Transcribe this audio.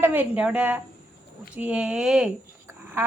വരുന്നുണ്ട് അവിടെ. ഏയ്.